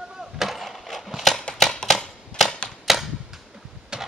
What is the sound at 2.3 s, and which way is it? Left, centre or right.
Typewriter, left.